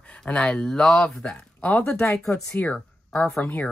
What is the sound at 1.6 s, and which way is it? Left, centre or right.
Speech, left.